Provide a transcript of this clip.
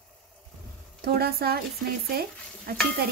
थोड़ा सा इसमें से अच्छी तरीके।